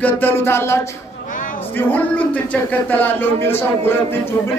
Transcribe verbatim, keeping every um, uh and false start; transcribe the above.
ትከተሉታላችሁ? እስቲ ሁሉን ትቼ እከተላለሁ የሚል ሰው ሁለት እጁን።